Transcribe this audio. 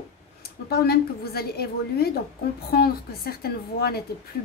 On parle même que vous allez évoluer, donc comprendre que certaines voies n'étaient plus